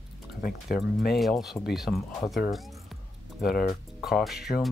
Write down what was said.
I think there may also be some other that are costume.